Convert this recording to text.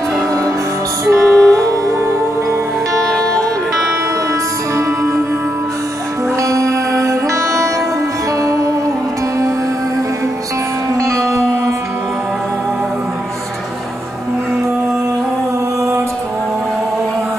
Not lost, not gone.